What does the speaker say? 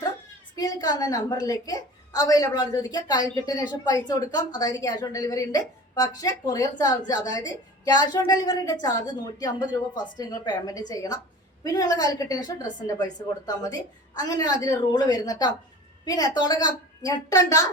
സ്ക്രീനിൽ കാണുന്ന നമ്പറിലേക്ക് അവൈലബിൾ ആണ് ചോദിക്കുക. കയ്യിൽ കിട്ടിയതിനു ശേഷം പൈസ കൊടുക്കാം. അതായത് cash on delivery ഉണ്ട്. പക്ഷേ കൊറിയർ ചാർജ്, അതായത് ക്യാഷ് ഓൺ ഡെലിവറിയുടെ ചാർജ് 150 രൂപ ഫസ്റ്റ് നിങ്ങൾ പേയ്മെന്റ് ചെയ്യണം. പിന്നെ നിങ്ങൾ കയ്യിൽ കിട്ടിയതിനു ശേഷം ഡ്രസ്സിന്റെ പൈസ കൊടുത്താൽ മതി. അങ്ങനെയാണ് അതിൽ റൂള് വരുന്നത് കേട്ടോ. പിന്നെ തുടങ്ങാം, ഞെട്ടണ്ട.